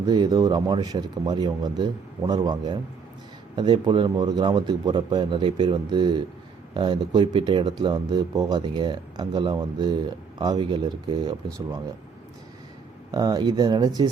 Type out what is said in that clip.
வந்து ஏதோ ஒரு அமானுஷம் இருக்க மாதிரி அவங்க வந்து உணர்வாங்க. அதே போல் நம்ம ஒரு கிராமத்துக்கு போகிறப்ப நிறைய பேர் வந்து இந்த குறிப்பிட்ட இடத்துல வந்து போகாதீங்க, அங்கெல்லாம் வந்து ஆவிகள் இருக்குது அப்படின்னு சொல்லுவாங்க. இதை நினச்சி.